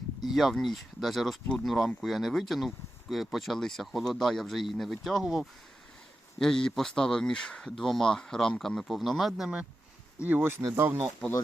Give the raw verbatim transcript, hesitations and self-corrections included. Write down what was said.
І я в ній навіть розплодну рамку я не витягнув, е, почалися холода, я вже її не витягував. Я її поставив між двома рамками повномедними. І ось недавно положив.